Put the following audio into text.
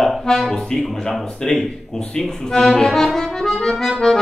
O Si, como eu já mostrei, com 5 sustenidos.